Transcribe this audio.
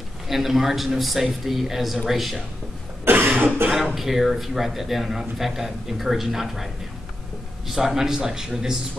And the margin of safety as a ratio. Now, I don't care if you write that down or not. In fact, I encourage you not to write it down. You saw it in Monday's lecture. This is